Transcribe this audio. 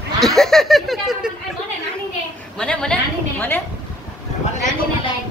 મને મને મને. નાનીને.